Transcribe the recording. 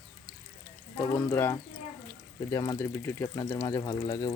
তো বন্ধুরা, যদি আমাদের ভিডিওটি আপনাদের মাঝে ভালো লাগে।